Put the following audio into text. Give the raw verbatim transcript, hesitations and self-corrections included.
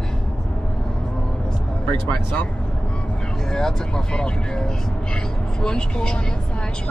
No, that's not Brakes by itself? Yeah, I took my foot off the gas. One pull on this side.